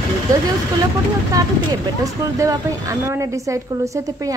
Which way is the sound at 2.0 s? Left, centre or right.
Right.